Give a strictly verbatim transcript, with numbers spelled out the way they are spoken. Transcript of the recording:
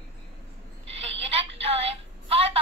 See you next time. Bye bye.